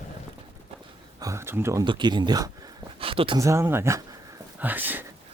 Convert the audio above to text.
아, 점점 언덕길인데요. 아, 또 등산하는 거 아니야? 아씨.